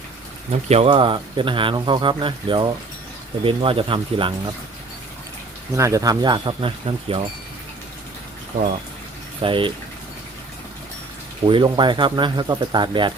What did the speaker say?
น้ำเขียวก็เป็นอาหารของเขาครับนะ เดี๋ยว จะเบ้นว่าจะทำทีหลังครับ ไม่น่าจะทำยากครับนะ น้ำเขียว ก็ใส่ ปุ๋ยลงไปครับนะ แล้วก็ไปตากแดด